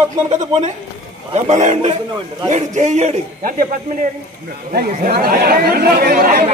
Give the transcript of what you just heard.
వస్తున్నాను కదా, పోనీ ఎమ్మెల్యే ఉండి ఏడు జై ఏడు. డిపార్ట్మెంట్.